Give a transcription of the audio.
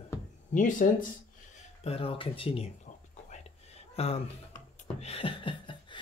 Nuisance, but I'll continue. I'll be quiet.